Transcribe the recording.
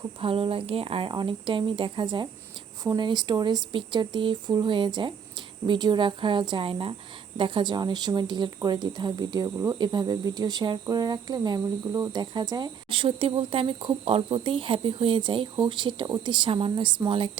খুব ভালো লাগে। আর অনেক টাইমই দেখা যায় ফোনের স্টোরেজ পিকচার দিয়ে ফুল হয়ে যায়, ভিডিও রাখা যায় না, দেখা যায় অনেক সময় ডিলিট করে দিতে হয় ভিডিওগুলো। এভাবে ভিডিও শেয়ার করে রাখলে মেমোরিগুলো দেখা যায়। সত্যি বলতে আমি খুব অল্পতেই হ্যাপি হয়ে যাই, হোক সেটা অতি সামান্য স্মল একটা।